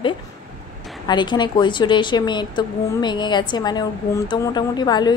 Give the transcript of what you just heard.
আর এখানে কৈচরে এসে মেয়ের তো ঘুম ভেঙে গেছে, মানে ওর ঘুম তো মোটামুটি ভালোই।